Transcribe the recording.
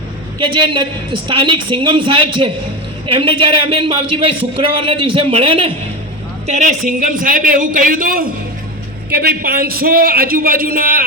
કે જે સ્થાનિક સિંગમ સાહેબ છે, એમને જ્યારે અમે માવજીભાઈ શુક્રવારના દિવસે મળ્યા ને, ત્યારે સિંગમ સાહેબે એવું કહ્યું હતું કે ભાઈ 500 આજુબાજુના.